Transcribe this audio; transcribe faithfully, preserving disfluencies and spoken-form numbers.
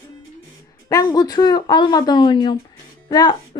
Ben kutuyu almadan oynuyorum. Ve.